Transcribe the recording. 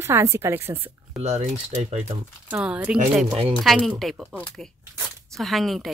Fancy collections. ಎಲ್ಲ rings type item. Ring type, hanging type. Okay, so hanging type.